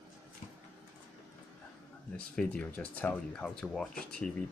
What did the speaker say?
This video just tell you how to watch TV.